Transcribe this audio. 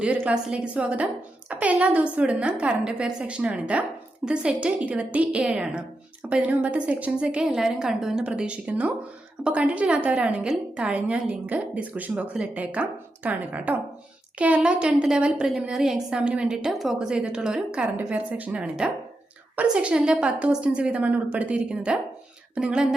പുതിയൊരു ക്ലാസ്സിലേക്ക് സ്വാഗതം. അപ്പോൾ എല്ലാ ദിവസവും ഇടുന്ന കറണ്ട് അഫെയർ സെക്ഷനാണിത്. ഇത് സെറ്റ് 27 ആണ്. അപ്പോൾ ഇതിനു മുമ്പത്തെ സെക്ഷൻസ് ഒക്കെ എല്ലാവരും കണ്ടു എന്ന് പ്രതീക്ഷിക്കുന്നു. അപ്പോൾ കണ്ടിട്ടില്ലാത്തവരാണെങ്കിൽ താഴെ ഞാൻ ലിങ്ക് ഡിസ്ക്രിപ്ഷൻ ബോക്സിൽ ഇട്ടേക്കാം, കാണുക കേട്ടോ. കേരള 10th level preliminary എക്സാമിന് വേണ്ടിയിട്ട് ഫോക്കസ് ചെയ്തിട്ടുള്ള ഒരു കറണ്ട് അഫെയർ സെക്ഷനാണിത്. ഒരു സെക്ഷനിൽ 10 ക്വസ്റ്റ്യൻസ് വീതമാണ് ഉൾപ്പെടുത്തിയിരിക്കുന്നത്. അപ്പോൾ നിങ്ങൾ